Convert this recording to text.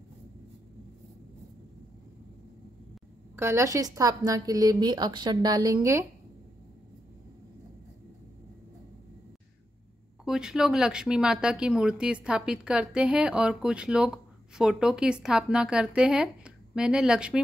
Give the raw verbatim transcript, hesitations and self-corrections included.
कलश स्थापना के लिए भी अक्षत डालेंगे। कुछ लोग लक्ष्मी माता की मूर्ति स्थापित करते हैं और कुछ लोग फोटो की स्थापना करते हैं। मैंने लक्ष्मी।